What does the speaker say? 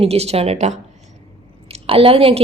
എനിക്കിഷ്ടമാണ് കേട്ടോ. അല്ലാതെ ഞാൻ.